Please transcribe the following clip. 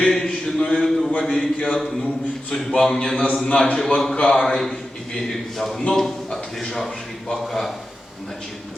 Женщину эту вовеки одну судьба мне назначила карой, и берег, давно отлежавший бока, в ночи.